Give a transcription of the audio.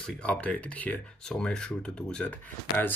Update it here, so make sure to do that. As